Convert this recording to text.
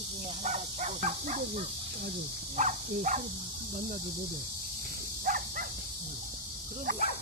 중에 하나가 죽어서. 꾸덕이 아주 예, 서로 만나지 못해. 그런데.